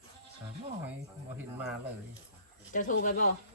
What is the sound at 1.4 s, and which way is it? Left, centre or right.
Speech, centre.